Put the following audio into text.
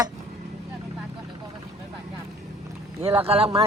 นี่เรากำลังมา